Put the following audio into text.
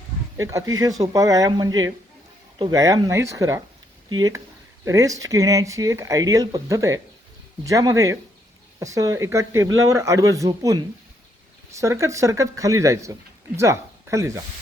एक अतिशय सोपा व्यायाम म्हणजे तो व्यायाम नाहीच खरा, ती एक रेस्ट घेण्याची एक आयडियल पद्धत आहे, ज्यामध्ये असं एका टेबलावर आडवं झोपून सरकत सरकत खाली जायचं. जा, खाली जा.